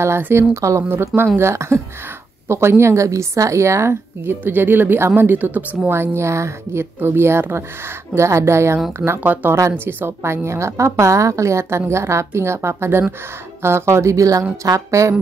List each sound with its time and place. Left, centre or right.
0.3 s speech: right
0.8 s a woman's voice: right
4.2 s speech: right
5.9 s a woman's voice: right
9.2 s a woman's voice: right